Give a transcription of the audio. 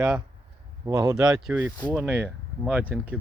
Благодаттю ікони Матінки.